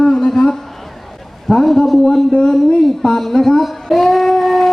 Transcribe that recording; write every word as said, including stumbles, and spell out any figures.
นะครับ ทั้งขบวนเดินวิ่งปั่นนะครับเอ๊